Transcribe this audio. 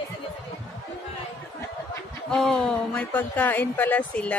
Oh, may pagkain pala sila.